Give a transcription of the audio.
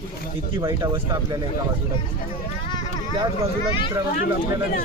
इतकी वाईट अवस्था आपल्याला एका बाजूला दिसते. त्याच बाजूला दुसऱ्या बाजूला आपल्याला.